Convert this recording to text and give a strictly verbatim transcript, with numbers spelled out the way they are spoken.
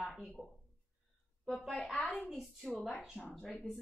Not equal. But by adding these two electrons, right, this